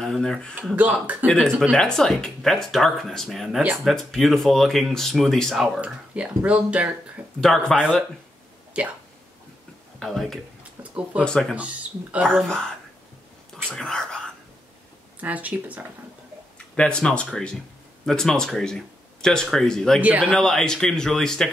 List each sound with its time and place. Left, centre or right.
0.0 s speech: centre
5.8 s speech: centre
7.3 s speech: centre
8.8 s speech: centre
9.9 s speech: centre
10.8 s a sound: centre
11.2 s speech: centre
11.5 s speech: centre
12.3 s speech: centre
13.7 s whispering: centre
15.1 s speech: centre
16.5 s speech: centre
20.0 s speech: centre
20.3 s speech: centre